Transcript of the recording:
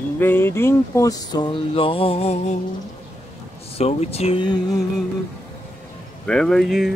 Waiting for so long. So it's you. Where were you?